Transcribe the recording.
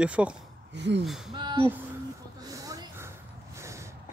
Il est fort. Ouh.